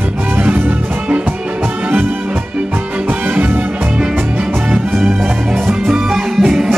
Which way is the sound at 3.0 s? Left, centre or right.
Right.